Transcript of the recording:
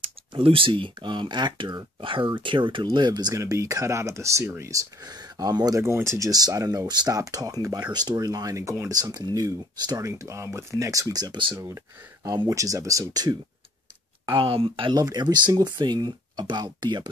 Lucy, actor, her character Liv is going to be cut out of the series. Or they're going to just, I don't know, stop talking about her storyline and go into something new, starting with next week's episode, which is episode 2. I loved every single thing about the episode.